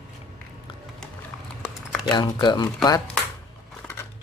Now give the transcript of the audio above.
Yang keempat.